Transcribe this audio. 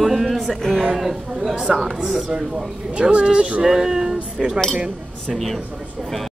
And sauce. Just destroyed. Delicious. Here's my food. Sinew.